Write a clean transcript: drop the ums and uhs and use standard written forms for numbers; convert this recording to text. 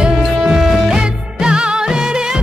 It's down in.